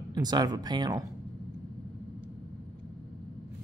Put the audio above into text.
inside of a panel.